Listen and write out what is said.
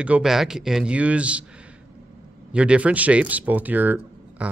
Go back and use your different shapes, both your